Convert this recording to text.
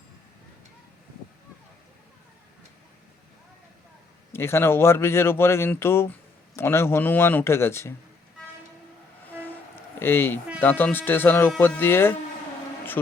এখানে ওভারব্রিজের উপরে কিন্তু অনেক হনুমান উঠে গেছে। এই দাঁতন স্টেশনের উপর দিয়ে।